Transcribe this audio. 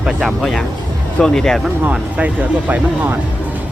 ประจำเพราะหยังช่วงนี้แดดมันฮ้อนใส่เสื้อทั่วไปมันฮ้อน